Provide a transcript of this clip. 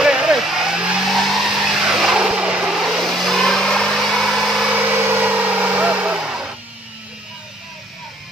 Are, are.